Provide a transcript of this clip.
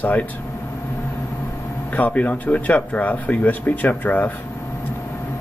Site, copy it onto a jump drive, a USB jump drive.